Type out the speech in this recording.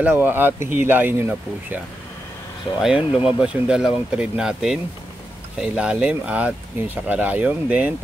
Dalawa at hilain nyo na po siya. So ayun, lumabas yung dalawang thread natin sa ilalim at yung sa karayom. Then